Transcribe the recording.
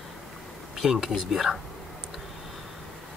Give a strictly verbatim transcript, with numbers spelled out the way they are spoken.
Pięknie zbiera.